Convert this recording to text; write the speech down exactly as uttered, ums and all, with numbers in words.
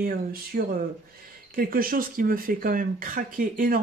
Euh, sur euh, quelque chose qui me fait quand même craquer énormément.